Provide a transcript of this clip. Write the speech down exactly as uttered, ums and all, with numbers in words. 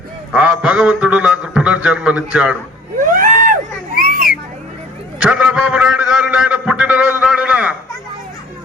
ఆ భగవంతుడు నాకు పునర్జన్మనిచ్చాడు. చంద్రబాబు నాయుడు గారిని ఆయన పుట్టినరోజు నాడున.